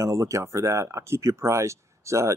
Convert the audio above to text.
On the lookout for that. I'll keep you apprised.